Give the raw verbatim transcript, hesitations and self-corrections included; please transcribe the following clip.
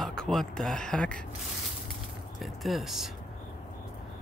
What the heck? At this.